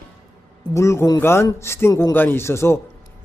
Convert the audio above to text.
물 공간, 스팀 공간이 있어서.